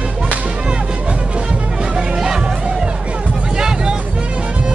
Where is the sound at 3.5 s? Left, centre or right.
Centre.